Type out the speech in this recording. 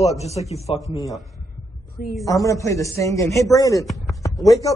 Up just like you fucked me up. Please. I'm gonna play the same game. Hey, Brandon, wake up.